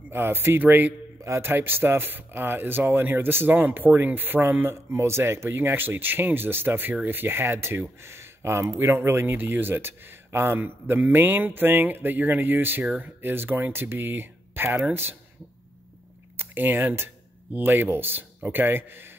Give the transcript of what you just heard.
Feed rate type stuff is all in here. This is all importing from Mosaic, but you can actually change this stuff here if you had to. We don't really need to use it. The main thing that you're going to use here is going to be patterns and labels, okay?